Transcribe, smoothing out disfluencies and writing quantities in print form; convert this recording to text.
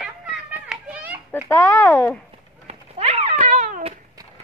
Từ từ.